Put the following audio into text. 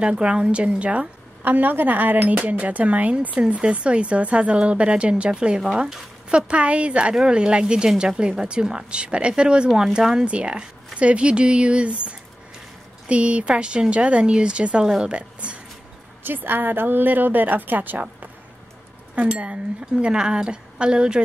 Of ground ginger. I'm not gonna add any ginger to mine since this soy sauce has a little bit of ginger flavor. For pies, I don't really like the ginger flavor too much, but if it was wontons, yeah. So if you do use the fresh ginger, then use just a little bit. Just add a little bit of ketchup. And then I'm gonna add a little drizzle.